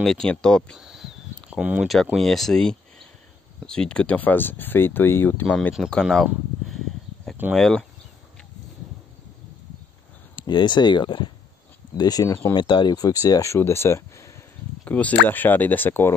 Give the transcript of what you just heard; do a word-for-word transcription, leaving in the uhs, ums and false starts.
Muletinha top, como muitos já conhecem aí. Os vídeos que eu tenho faz... feito aí ultimamente no canal é com ela. E é isso aí, galera. Deixem nos comentários o que foi que você achou dessa, o que vocês acharam aí dessa coroa.